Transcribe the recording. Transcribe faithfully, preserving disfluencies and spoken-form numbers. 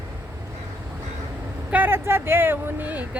कर्ज देऊनी.